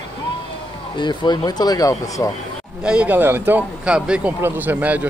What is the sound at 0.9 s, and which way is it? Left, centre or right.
Speech, centre.